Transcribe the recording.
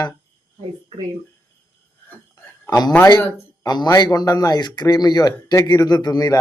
Ice cream. അമ്മായി കൊണ്ടുവന്ന ice cream ഈ ഒറ്റയ്ക്ക് ഇരുന്ന് തിന്നില്ല.